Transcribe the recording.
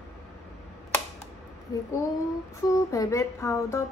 그리고 후 벨벳 파우더.